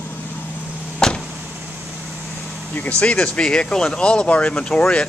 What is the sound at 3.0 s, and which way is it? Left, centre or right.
Speech, left.